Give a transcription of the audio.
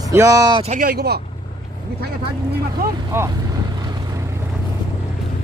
야, 자기야 이거 봐. 이거 자기가 다 준 거 이만큼? 어.